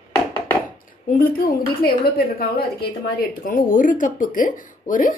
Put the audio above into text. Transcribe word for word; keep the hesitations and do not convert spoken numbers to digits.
உங்களுக்கு உங்கள் வீட்டில் எவ்வளோ பேர் இருக்காங்களோ அதுக்கேற்ற மாதிரி எடுத்துக்கோங்க. ஒரு கப்புக்கு ஒரு